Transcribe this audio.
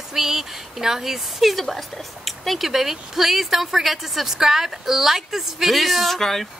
Me. You know, he's the bestest. Thank you, baby. Please don't forget to subscribe, like this video. Please subscribe.